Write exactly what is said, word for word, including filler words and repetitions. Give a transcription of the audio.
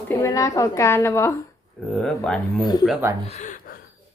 ถึงเวลาเขาการแล้วบ่ เออบานนี้หมูบแล้วบานนี้